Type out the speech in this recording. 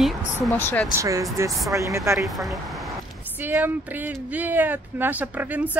Сумасшедшие здесь своими тарифами. Всем привет! Наша провинция.